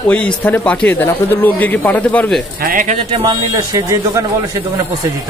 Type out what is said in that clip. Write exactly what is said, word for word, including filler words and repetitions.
ওই স্থানে পাঠিয়ে দেন। আপনাদের লোক গিয়ে কি পাঠাতে পারবে? হ্যাঁ, এক হাজার টাকা মাল নিলে সে যে দোকানে বলে সে দোকানে পৌঁছে দিতে।